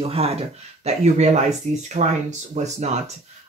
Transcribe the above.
You had that you realized these clients was not